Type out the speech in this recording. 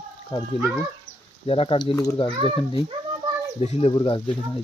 কাগজি লেবু। যারা কাগজি লেবুর গাছ দেখেননি, দেশি লেবুর গাছ দেখেছেন।